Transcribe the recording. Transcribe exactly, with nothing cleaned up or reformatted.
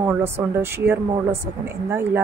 Modulus ഉണ്ട്, shear modulus ഒക്കെ ഉണ്ട്. എന്താ? ഇലാ.